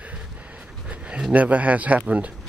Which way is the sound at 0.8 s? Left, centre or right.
Right.